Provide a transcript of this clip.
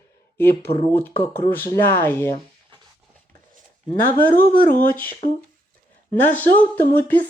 і прудко кружляє. На виру вирочку, на жовтому піску.